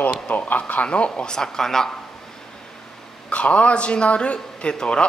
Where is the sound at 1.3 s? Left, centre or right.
Left.